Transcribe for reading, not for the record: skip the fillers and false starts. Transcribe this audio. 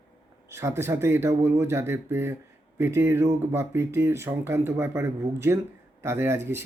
সাথে সাথে এটাও বলবো, যাদের পেটের রোগ বা পেটের সংক্রান্ত ব্যাপারে ভুগছেন তাদের আজকে।